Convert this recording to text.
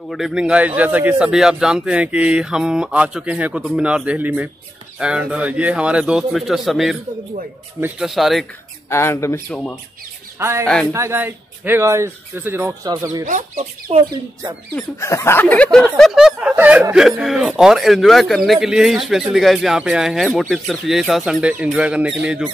Good evening guys, जैसा कि सभी आप जानते हैं कि हम आ चुके हैं कुतुब मीनार दिल्ली में। एंड ये हमारे दोस्त mister Sameer, mister Shariq and mister Uma. Hi guys. Hey guys, this is Rockstar Sameer. और एंजॉय करने के लिए ही स्पेशली गाइस यहाँ पे आए हैं। मोटिव सिर्फ यही था संडे एंजॉय करने के लिए, जो।